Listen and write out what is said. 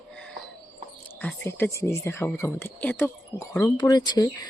আজকে একটা জিনিস দেখাবো তোমাদের। এত গরম পড়েছে।